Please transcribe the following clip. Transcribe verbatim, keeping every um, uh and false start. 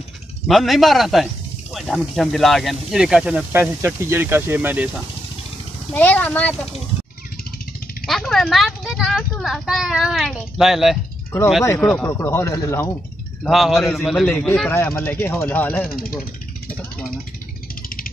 मैं नहीं मार रहा था। ओए धमकी धमकी ला गए जेड़ी काशे ने पैसे चट्टी जेड़ी काशे मैं देसा। मेरे मां तो को तक मैं माफ के तो तू माता आवाने। ले ले। खड़ो भाई खड़ो खड़ो खड़ो हौले हौले लाऊं। हां हौले मल्ले के पराया मल्ले के हौले हौले।